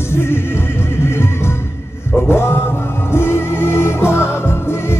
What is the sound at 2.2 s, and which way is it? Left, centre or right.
Music, left.